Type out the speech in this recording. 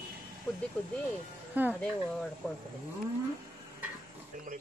ಕುದ್ದಿ ಕುದ್ದಿ ಅದೇ ಹೊಡ್ಕೊಳ್ತದೆ.